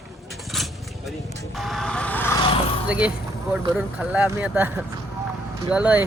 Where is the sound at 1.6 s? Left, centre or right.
Centre.